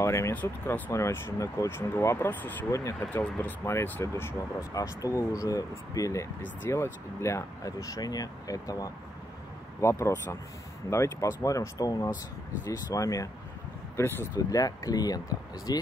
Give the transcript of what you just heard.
Времени суток, рассмотрим очередной коучинговый вопрос. И сегодня хотелось бы рассмотреть следующий вопрос. А что вы уже успели сделать для решения этого вопроса? Давайте посмотрим, что у нас здесь с вами присутствует для клиента. Здесь